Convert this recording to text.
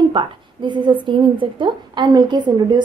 Part. This is a steam injector and milk is introduced.